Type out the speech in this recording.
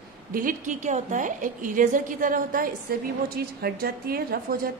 Delete की क्या होता है, एक इरेजर की तरह होता है, इससे भी वो चीज़ हट जाती है, रफ हो जाती।